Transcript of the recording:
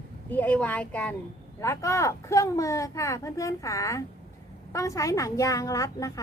DIY กัน แล้วก็เครื่องมือค่ะเพื่อนๆค่ะ ต้องใช้หนังยางรัดนะคะ